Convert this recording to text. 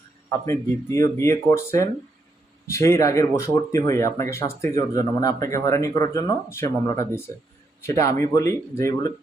আপনি দ্বিতীয় বিয়ে করছেন, সেই রাগের বশবর্তী হয়ে আপনাকে শাস্তি দেওয়ার জন্য, মানে আপনাকে হয়রানি করার জন্য সে মামলাটা দিছে। সেটা আমি বলি যেই বলে।